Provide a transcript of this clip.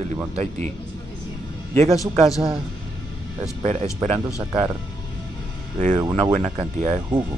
Limón Tahití. Llega a su casa esperando sacar una buena cantidad de jugo.